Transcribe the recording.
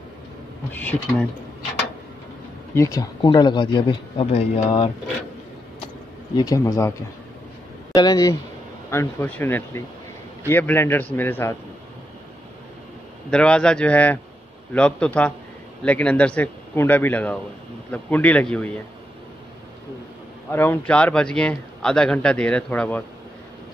Shit man, ये क्या कुंडा लगा दिया अबे, अबे यार ये क्या मजाक है। चलें जी, अनफॉर्चुनेटली ये ब्लेंडर्स मेरे साथ, दरवाज़ा जो है लॉक तो था लेकिन अंदर से कुंडा भी लगा हुआ है, मतलब कुंडी लगी हुई है। अराउंड 4 बज गए हैं, आधा घंटा देर है थोड़ा बहुत।